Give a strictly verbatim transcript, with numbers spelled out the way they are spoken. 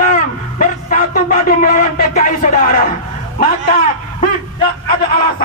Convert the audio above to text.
Bersatu padu melawan P K I, saudara. Maka tidak ada alasan.